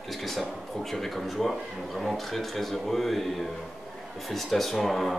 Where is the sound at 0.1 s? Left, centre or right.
Centre.